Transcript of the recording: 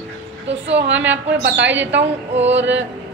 दोस्तों हाँ, मैं आपको बता ही देता हूँ। और